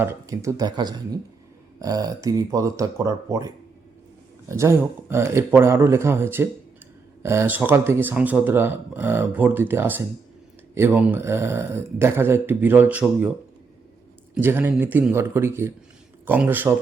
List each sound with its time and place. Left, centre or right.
0.0 s speech: centre
14.4 s speech: centre